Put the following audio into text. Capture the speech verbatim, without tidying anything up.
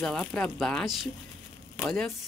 Lá pra baixo. Olha só.